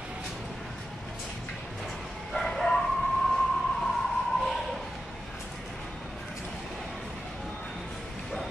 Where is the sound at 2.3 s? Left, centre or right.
Centre.